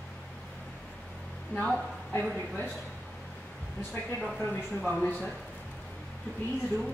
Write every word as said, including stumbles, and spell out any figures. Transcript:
Now, I would request respected Doctor Vishnu Bawane sir to please do.